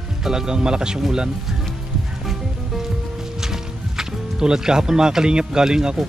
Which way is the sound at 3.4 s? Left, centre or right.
Centre.